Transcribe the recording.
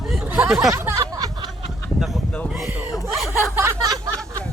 Dakop daw mo to.